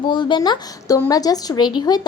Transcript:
বলবে না, তোমরা জাস্ট রেডি হয়ে।